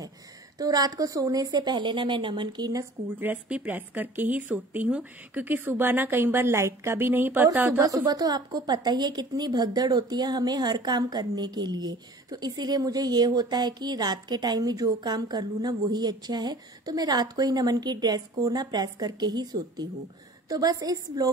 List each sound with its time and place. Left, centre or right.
0.6 s a woman's voice: right
3.2 s speech: centre
7.8 s a woman's voice: right
20.4 s a woman's voice: right